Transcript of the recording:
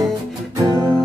(no speech)